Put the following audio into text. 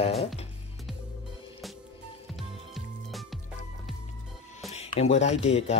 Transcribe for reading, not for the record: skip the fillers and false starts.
And what I did, guys,